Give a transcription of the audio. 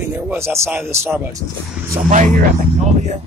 There was outside of the Starbucks. So I'm right here at Magnolia.